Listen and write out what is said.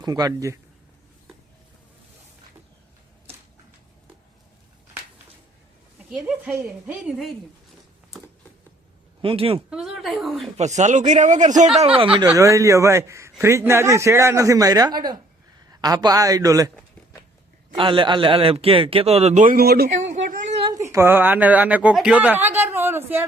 હું કાઢજે. કેદી થઈ રહી, થઈ રહી, થઈ રહ્યું. શું થયું? હવે શું ટાઈમ? પણ ચાલુ કર્યા વગર શોટ આવવા માંડ્યો. જોઈ લ્યો ભાઈ, ફ્રીજ ના હજી શેડા નથી માર્યા. અડો. આ આઈડો લે, આ લે, આ લે, આ લે. કે કેતો હતો દોયડું અડું. એ હું ખોટું નથી બોલતી. પણ આને કોક કયો તા. આગળનો ઓલો શેડો.